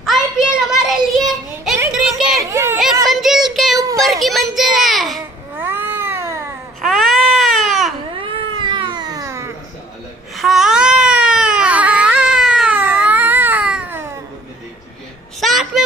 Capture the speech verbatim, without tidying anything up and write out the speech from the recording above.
I P L हमारे लिए एक क्रिकेट एक मंजिल के ऊपर की मंजिल है। हाँ हाँ साथ में।